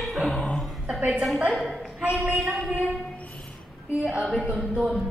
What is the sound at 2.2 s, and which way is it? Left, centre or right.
Speech, right.